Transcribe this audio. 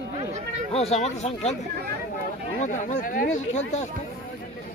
হ্যাঁ, সে আমাদের সঙ্গে খেলতে, আমাদের টিমে এসে খেলতে আসতো।